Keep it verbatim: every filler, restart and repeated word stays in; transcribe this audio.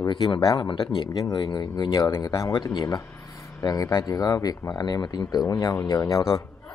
Vì khi mình bán là mình trách nhiệm với người người người nhờ thì người ta không có trách nhiệm đâu. Thì người ta chỉ có việc mà anh em mà tin tưởng với nhau nhờ nhau thôi.